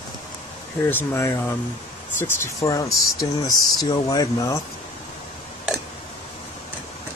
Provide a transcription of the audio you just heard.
Here's my 64-ounce stainless steel wide mouth.